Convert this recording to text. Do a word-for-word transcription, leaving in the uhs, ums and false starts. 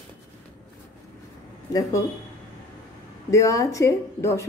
দেখো, দেওয়া আছে দশ।